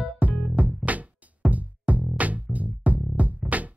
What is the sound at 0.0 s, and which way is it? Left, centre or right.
Music, right.